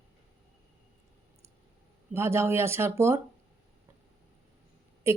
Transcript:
ভাজা হয়ে আসার পর।